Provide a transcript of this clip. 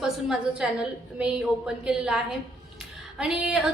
पासून माझं चॅनल मी ओपन केलेलं आहे आणि.